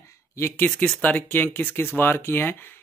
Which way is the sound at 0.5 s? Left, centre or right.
Centre.